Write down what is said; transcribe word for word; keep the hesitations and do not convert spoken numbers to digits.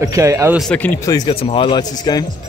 Okay, Alistair, can you please get some highlights this game?